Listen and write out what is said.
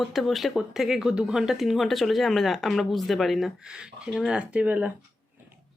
করতে বসলে কোত্থেকে 2 ঘন্টা 3 ঘন্টা চলে যায় আমরা বুঝতে পারি না। সেখানে রাত্রিবেলা।